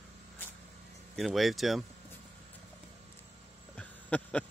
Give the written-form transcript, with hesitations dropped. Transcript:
You gonna wave to him?